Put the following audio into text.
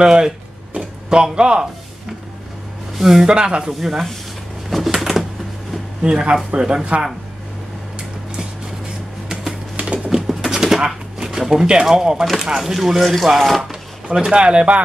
เลย กล่องก็น่าสะสมอยู่นะ นี่นะครับเปิดด้านข้าง อ่ะเดี๋ยวผมแกะเอาออกมาจากถาดให้ดูเลยดีกว่าว่าเราจะได้อะไรบ้าง